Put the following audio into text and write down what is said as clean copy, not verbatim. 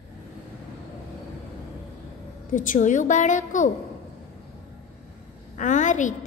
તો જોયું બાળકો, આ રીતે.